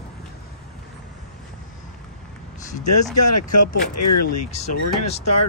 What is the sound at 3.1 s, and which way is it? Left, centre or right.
Speech, left.